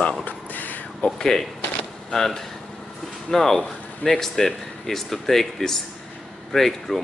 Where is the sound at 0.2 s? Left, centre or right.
Left.